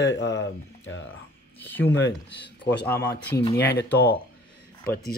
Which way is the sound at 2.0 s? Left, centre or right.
Left.